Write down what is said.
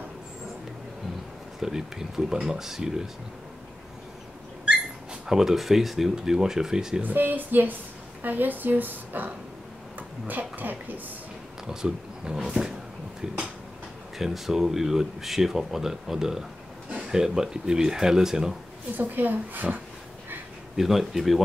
Slightly painful, but not serious. How about the face? Do you wash your face here? Face, yes. I just use tap tap his. Also, oh, okay. Can, so we will shave off all the hair, but it will be hairless, you know. It's okay. Huh? If not, if you want.